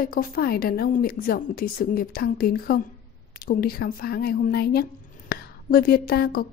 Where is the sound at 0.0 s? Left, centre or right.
Left.